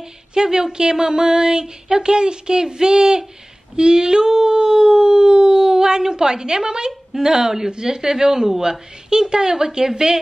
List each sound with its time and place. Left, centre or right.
0.3 s speech: right